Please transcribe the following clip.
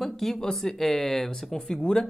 Aqui você configura.